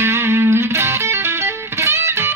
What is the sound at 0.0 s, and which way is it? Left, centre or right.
Music, right.